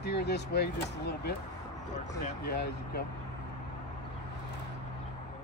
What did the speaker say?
Steer this way just a little bit. Yeah, as you come.